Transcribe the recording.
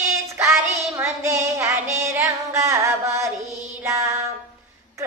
पिचकारी म्हणजे ह्याने रंग भरिला.